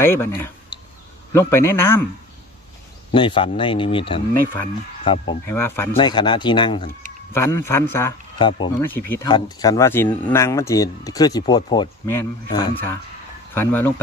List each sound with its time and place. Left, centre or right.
0.0 s a man's voice: centre
3.1 s a man's voice: centre